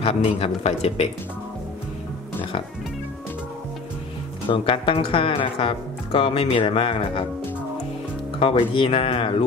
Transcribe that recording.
ภาพนิ่งครับเป็นไฟล์ JPEG นะครับ ส่วนการตั้งค่านะครับ ก็ไม่มีอะไรมากนะครับ เข้าไปที่หน้ารูป